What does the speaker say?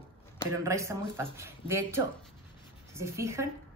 Pero enraiza muy fácil. De hecho, si se fijan,